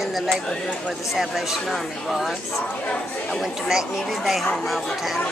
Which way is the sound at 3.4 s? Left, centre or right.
Centre.